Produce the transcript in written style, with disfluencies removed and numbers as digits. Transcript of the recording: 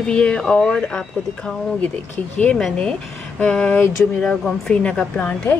भी है। और आपको दिखाऊं, ये देखिए, ये मैंने जो मेरा गोम्फ्रीना का प्लांट है।